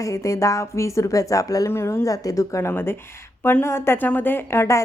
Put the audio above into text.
आहे ते 10-20 रुपयाचं आपल्याला मिळून जाते दुकानामध्ये, पण त्याच्यामध्ये.